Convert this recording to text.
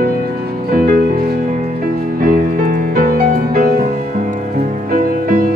(no speech)